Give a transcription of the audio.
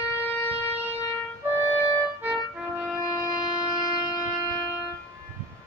(no speech)